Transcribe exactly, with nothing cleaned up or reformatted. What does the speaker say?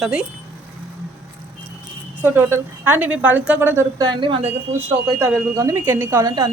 ఉంటుంది. So total and ఇవి బల్క్గా కూడా దొరుకుతాయండి. మన దగ్గర ఫుల్ స్టాక్ అయితే అవైలబుల్గా ఉంది. మీకు ఎన్ని కావాలంటే.